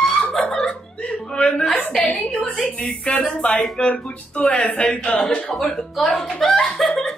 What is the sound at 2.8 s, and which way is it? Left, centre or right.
Speech, left.